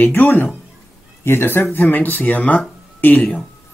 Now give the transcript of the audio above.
Yeyuno. Y el tercer segmento se llama íleon.